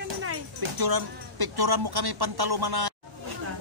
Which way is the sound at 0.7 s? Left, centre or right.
Right.